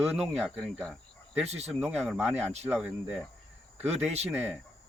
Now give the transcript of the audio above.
저농약, 그러니까 될 수 있으면 농약을 많이 안 치려고 했는데 그 대신에